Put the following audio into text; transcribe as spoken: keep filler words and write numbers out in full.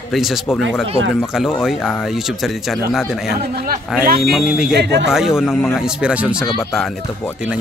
Princess Pobre Makulat Pobre Makalooy, uh, YouTube charity channel natin. Ayan, ay mamimigay po tayo ng mga inspirasyon sa kabataan. Ito po, tingnan.